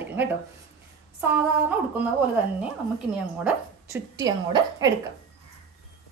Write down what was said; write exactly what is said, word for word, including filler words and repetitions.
കേട്ടോ. സാധാരണ ഉടുക്കുന്ന പോലെ തന്നെ നമുക്കിനി അങ്ങോട്ട് ചുറ്റി അങ്ങോട്ട് എടുക്കാം.